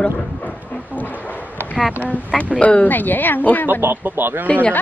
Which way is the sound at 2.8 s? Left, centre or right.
Left.